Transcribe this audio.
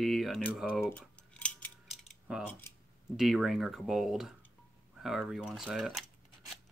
A New Hope, well, D-Ring or Kobold, however you want to say it.